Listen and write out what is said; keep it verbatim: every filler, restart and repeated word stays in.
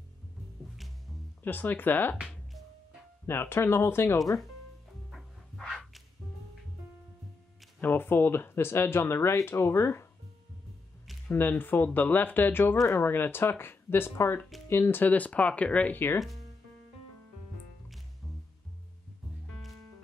Just like that. Now turn the whole thing over. And we'll fold this edge on the right over, and then fold the left edge over, and we're gonna tuck this part into this pocket right here.